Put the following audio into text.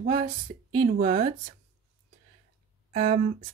Worse in words.